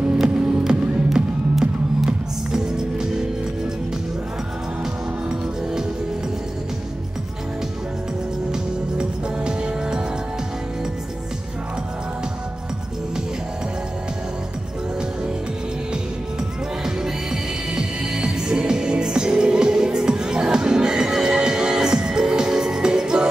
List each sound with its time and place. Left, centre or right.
0.1 s music: centre
5.3 s music: centre
8.5 s music: centre
16.8 s music: centre